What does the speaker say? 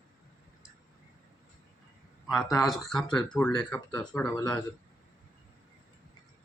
आता आज खपता पुढल्या खपता सोडावं लागेल.